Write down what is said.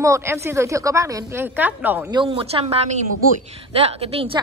Một em xin giới thiệu các bác đến cái cát đỏ nhung 130.000 một bụi. Đây ạ, cái tình trạng.